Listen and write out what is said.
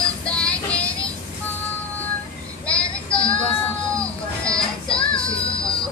Back anymore. Let it go, let it go.